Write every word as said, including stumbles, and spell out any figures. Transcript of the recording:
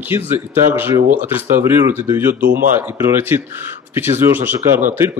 Орджоникидзе и также его отреставрирует и доведет до ума и превратит в пятизвездочный шикарный отель.